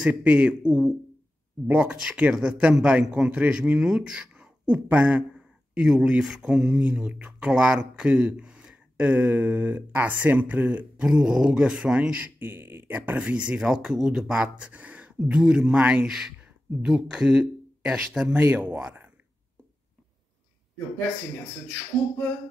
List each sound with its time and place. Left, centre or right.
0.1 s speech: centre
4.7 s speech: right
12.4 s speech: right; by 15.8 s centre
15.8 s speech: right
16.8 s speech: centre